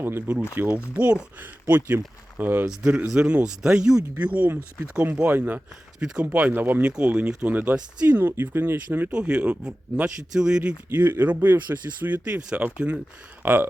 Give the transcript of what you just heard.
Вони беруть його в борг, потім зерно здають бігом з-під комбайна. З-під комбайна вам ніколи ніхто не дасть ціну, і в конечному итоге, наче цілий рік і робив щось, і суетився, а.